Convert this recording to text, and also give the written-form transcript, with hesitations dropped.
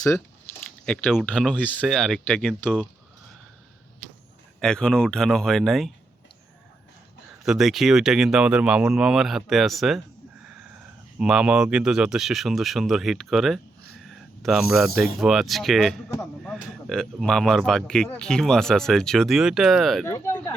একটা উঠানো হয়েছে, আরেকটা কিন্তু এখনো উঠানো হয় নাই। তো দেখি, ওইটা কিন্তু আমাদের মামুন মামার হাতে আছে। মামাও কিন্তু যথেষ্ট সুন্দর সুন্দর হিট করে। তো আমরা দেখব আজকে মামার ভাগ্যে কি মাছ আছে। যদিও এটা।